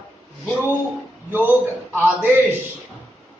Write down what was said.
गुरु योग आदेश।